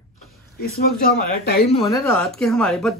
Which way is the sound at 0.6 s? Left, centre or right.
Left.